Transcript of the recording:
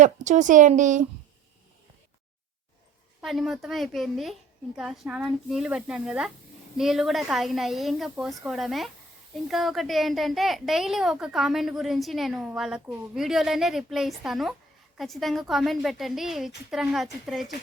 చూసేయండి. పని మొత్తం అయిపోయింది. ఇంకా స్నానానికి నీళ్ళు పెట్టినాను కదా, నీళ్ళు కూడా కాగినాయి, ఇంకా పోసుకోవడమే. ఇంకా ఒకటి ఏంటంటే డైలీ ఒక కామెంట్ గురించి నేను వాళ్ళకు వీడియోలోనే రిప్లై ఇస్తాను. ఖచ్చితంగా కామెంట్ పెట్టండి. విచిత్రంగా చిత్ర.